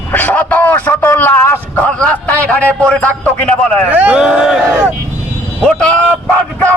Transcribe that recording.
শত শত লাশ রাস্তায় ঘাটে পড়ে থাকতো কিনা বলে? গোটা পাটগ্রাম।